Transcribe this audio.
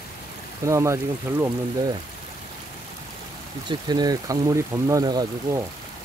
그나마 지금 별로 없는데 이측편에 강물이 범람해 가지고.